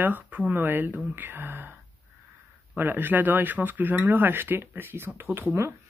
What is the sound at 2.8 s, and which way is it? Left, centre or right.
Speech, right.